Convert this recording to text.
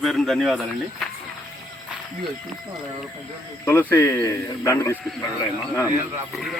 పేరుని ధన్యవాదాలండి. తులసి దండ తీసుకొచ్చారు.